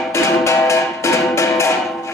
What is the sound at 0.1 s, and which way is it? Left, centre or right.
Music, left.